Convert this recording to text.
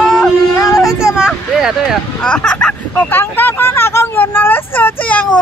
原来是这吗？对呀，对呀。啊，我刚刚看那讲原来是这样。